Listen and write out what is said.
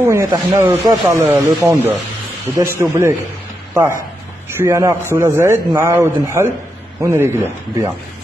وين يطيح لنا le repère تاع le tendeur. إذا شفتو بليك طاح شوية ناقص ولا زايد، نعاود نحل ونريقليه bien.